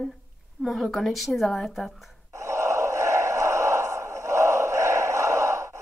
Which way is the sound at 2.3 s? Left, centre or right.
Right.